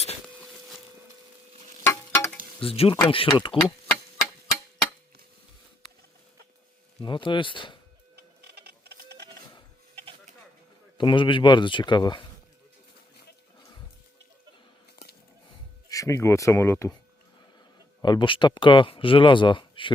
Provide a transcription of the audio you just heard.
Z dziurką w środku. No to jest... To może być bardzo ciekawe. Śmigło od samolotu. Albo sztabka żelaza.